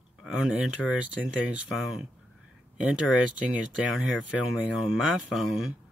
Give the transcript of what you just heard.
On Interesting Things phone. Interesting is down here filming on my phone.